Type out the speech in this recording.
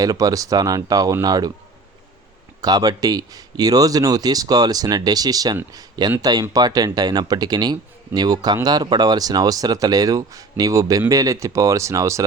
బయలుపరుస్తానంటా ఉన్నాడు. కాబట్టి ఈరోజు నువ్వు తీసుకోవాల్సిన డెసిషన్ ఎంత ఇంపార్టెంట్ అయినప్పటికీ నీవు కంగారు పడవలసిన అవసరత లేదు, నీవు బెంబేలెత్తిపోవాల్సిన అవసరం.